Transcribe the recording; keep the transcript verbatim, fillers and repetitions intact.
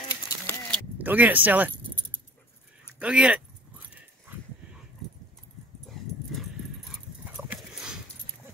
Go get it, Stella. Go get it.